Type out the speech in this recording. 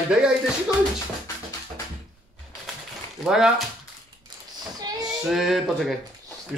Ja idę się golić. Uwaga. Trzy, poczekaj. Już.